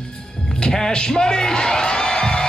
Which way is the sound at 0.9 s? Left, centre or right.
Left.